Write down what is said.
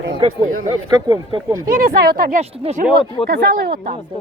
В каком? Я не знаю, отам, я ж тут не живу. Казали отам.